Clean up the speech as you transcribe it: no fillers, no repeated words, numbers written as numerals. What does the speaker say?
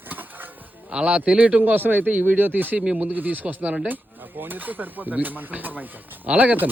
అలా తెలియటం కోసం అయితే ఈ వీడియో తీసి మీ ముందుకు తీసుకొస్తున్నానండి. ఫోన్ చేస్తే సరిపోతుంది, మనుషులు పురమాయించాలి. అలాగే.